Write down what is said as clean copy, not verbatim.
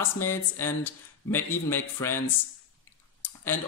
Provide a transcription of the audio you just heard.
Classmates and may even make friends. And